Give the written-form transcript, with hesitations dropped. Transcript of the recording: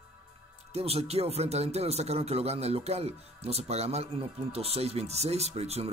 Tenemos al Chievo frente al Entella, está claro que lo gana el local, no se paga mal, 1.626, predicción.